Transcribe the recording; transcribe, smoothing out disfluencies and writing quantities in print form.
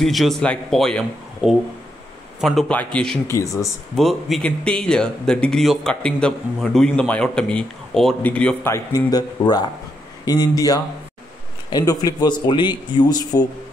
Procedures like POEM or fundoplication cases where we can tailor the degree of cutting the doing the myotomy or degree of tightening the wrap. In India, EndoFLIP was only used for